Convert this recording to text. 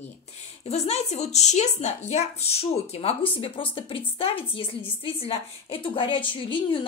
И вы знаете, вот честно, я в шоке. Могу себе просто представить, если действительно эту горячую линию